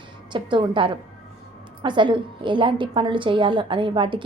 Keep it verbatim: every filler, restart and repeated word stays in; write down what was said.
చెప్తూ ఉంటారు. అసలు ఎలాంటి పనులు చేయాలో అనే వాటికి.